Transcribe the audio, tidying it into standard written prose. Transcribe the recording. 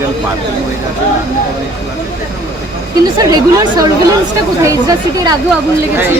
Parking হয়ে গেছে না অন্য কোনো ইস্যু আছে, সেটা আমরা দেখব। কিন্তু স্যার, রেগুলার সার্ভেলেন্সটা কোথায়? এজরা সিটির আগেও আগুন লেগেছিল।